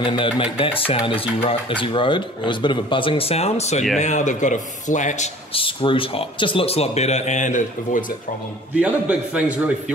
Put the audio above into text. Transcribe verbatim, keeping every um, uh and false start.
And then they would make that sound as you ro- as you rode. It was a bit of a buzzing sound. So Yeah. now they've got a flat screw top. Just looks a lot better and it avoids that problem. The other big thing is really fuel.